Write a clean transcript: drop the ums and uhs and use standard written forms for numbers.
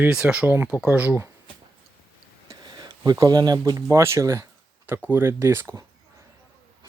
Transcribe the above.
Дивіться, що вам покажу. Ви коли-небудь бачили таку редиску?